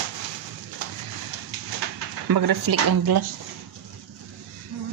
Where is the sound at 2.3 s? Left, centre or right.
Right.